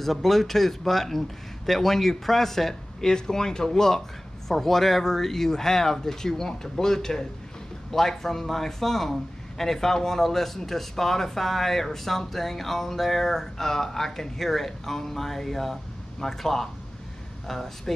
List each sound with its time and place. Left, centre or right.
0.0 s a man's voice: centre